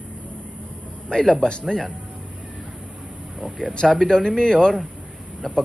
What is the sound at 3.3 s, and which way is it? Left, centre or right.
Speech, right.